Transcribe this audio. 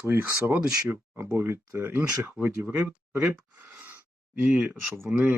Своїх сородичів або від інших видів риб, і щоб вони